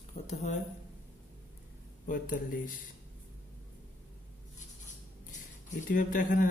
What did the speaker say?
কত হয়? 45। 85টা এখানে।